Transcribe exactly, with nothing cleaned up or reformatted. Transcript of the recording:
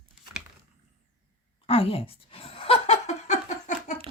A, jest.